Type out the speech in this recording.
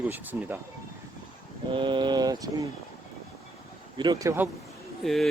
싶습니다. 지금 이렇게.